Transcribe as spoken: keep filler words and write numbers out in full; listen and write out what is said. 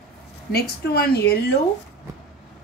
Next one yellow.